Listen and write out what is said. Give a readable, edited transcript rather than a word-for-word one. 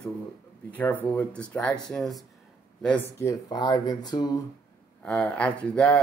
To be careful with distractions. Let's get 5-2. After that.